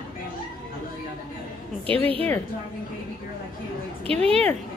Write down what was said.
Give it here. Give it here.